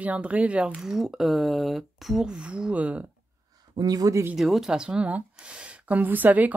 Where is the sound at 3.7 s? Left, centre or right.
Right.